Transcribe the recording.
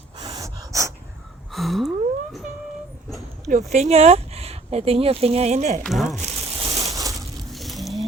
Your finger. I think your finger in it, no? No.